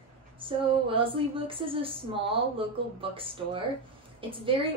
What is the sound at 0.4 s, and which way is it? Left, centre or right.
A woman's voice, centre.